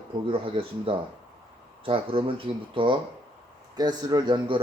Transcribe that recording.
보기로 하겠습니다. 자, 그러면 지금부터 가스를 연결.